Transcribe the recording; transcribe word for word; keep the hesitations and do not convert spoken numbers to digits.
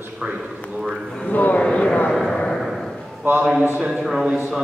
Let's pray to the Lord. Lord, hear our prayer. Father, you sent your only Son.